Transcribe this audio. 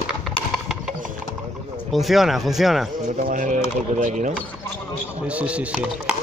Funciona, funciona. Se nota más el golpe de aquí, ¿no? Sí.